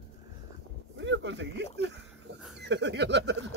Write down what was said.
¿Cómo lo conseguiste?